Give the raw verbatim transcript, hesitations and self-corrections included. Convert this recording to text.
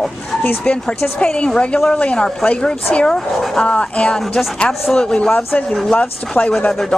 He's been participating regularly in our playgroups here uh, and just absolutely loves it. He loves to play with other dogs.